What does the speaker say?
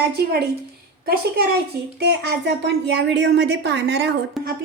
वडी कशी करायची ते आज आपण या व्हिडिओमध्ये पाहणार आहोत.